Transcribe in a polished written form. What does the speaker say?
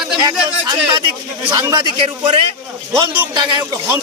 একজন সাংবাদিকের উপরে বন্দুক টাঙায়।